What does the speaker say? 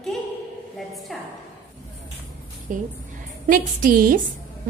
Okay, let's start. Okay. Next is